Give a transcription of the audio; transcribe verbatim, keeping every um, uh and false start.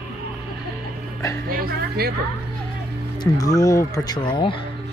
Camper. Ghoul Patrol.